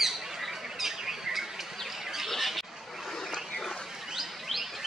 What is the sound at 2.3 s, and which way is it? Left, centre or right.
Squawk, centre.